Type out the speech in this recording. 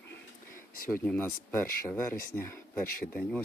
Сьогодні у нас 1 вересня, перший день.